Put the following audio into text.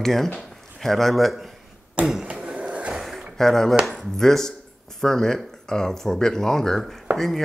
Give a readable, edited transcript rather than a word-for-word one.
Again, had I let this ferment for a bit longer, then